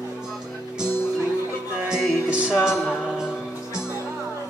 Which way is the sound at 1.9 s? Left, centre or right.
Centre.